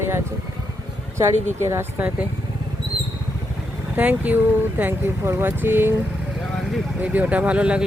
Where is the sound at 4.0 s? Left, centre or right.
Centre.